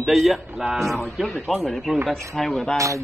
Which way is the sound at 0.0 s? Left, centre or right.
Centre.